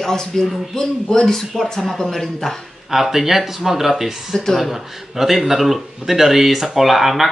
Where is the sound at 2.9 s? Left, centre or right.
Centre.